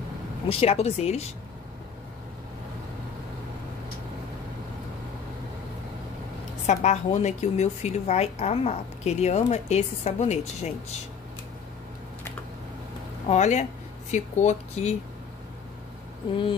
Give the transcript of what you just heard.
Vamos tirar todos eles. Essa barrona aqui o meu filho vai amar, porque ele ama esse sabonete, gente. Olha, ficou aqui um